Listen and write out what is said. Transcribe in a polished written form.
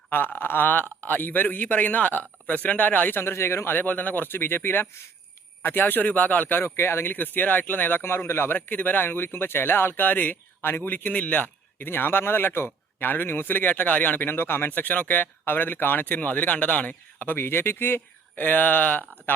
ഇവർ ഈ പറയുന്ന പ്രസിഡന്റ് രാജീവ് ചന്ദ്രശേഖരും അതേപോലെ തന്നെ കുറച്ച് BJPയിലെ അത്യാവശ്യം ഒരു വിഭാഗം ആൾക്കാരൊക്കെ, അല്ലെങ്കിൽ ക്രിസ്ത്യരായിട്ടുള്ള നേതാക്കന്മാരുണ്ടല്ലോ, അവരൊക്കെ ഇതുവരെ അനുകൂലിക്കുമ്പോൾ ചില ആൾക്കാർ അനുകൂലിക്കുന്നില്ല. ഇത് ഞാൻ പറഞ്ഞതല്ല കേട്ടോ, ഞാനൊരു ന്യൂസിൽ കേട്ട കാര്യമാണ്. പിന്നെന്തോ കമന്റ് സെക്ഷനൊക്കെ അവരതിൽ കാണിച്ചിരുന്നു, അതിൽ കണ്ടതാണ്. അപ്പോൾ BJPക്ക്.